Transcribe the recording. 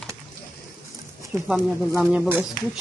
Чтобы нам не было скучно.